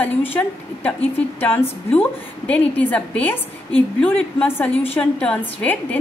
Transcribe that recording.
Solution, if it turns blue, then it is a base. If blue litmus solution turns red, then